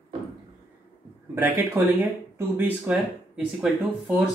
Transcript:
Bracket खोलेंगे, 2b square is equal to 4।